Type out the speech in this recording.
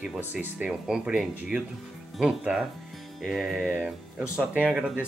Que vocês tenham compreendido, tá? Eu só tenho a agradecer.